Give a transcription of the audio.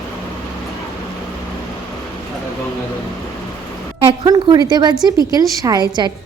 এখন ঘড়িতে বাজে বিকেল 4:30।